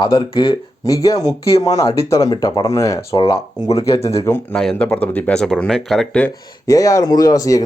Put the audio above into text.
அதற்கு மிக முக்கியமான அடித்தளமிட்ட படம்னு சொல்லலாம். உங்களுக்கே தெரிஞ்சிருக்கும் நான் எந்த படத்தை பற்றி பேச போகிறேன்னு. Correct, AR Murugadoss.